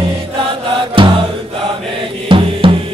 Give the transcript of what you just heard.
戦うために。